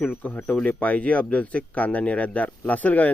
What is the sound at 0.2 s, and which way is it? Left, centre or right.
Speech, left.